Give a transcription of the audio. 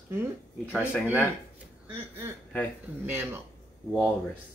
You try saying that? Hey. Mammal. Walrus.